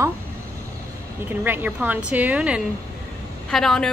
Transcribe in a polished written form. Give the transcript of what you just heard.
You can rent your pontoon and head on